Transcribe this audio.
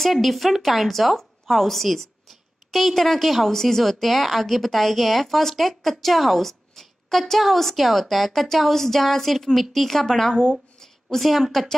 Different kinds of houses, कई तरह के हाउसेज होते हैं, आगे बताया गया है। फर्स्ट है कच्चा हाउस। कच्चा हाउस क्या होता है? कच्चा हाउस जहाँ सिर्फ मिट्टी का बना हो उसे हम कच्चा।